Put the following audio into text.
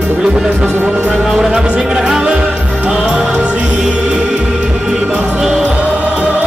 De mensen van de houden, dan gaan we zingen, daar gaan we. Als iemand.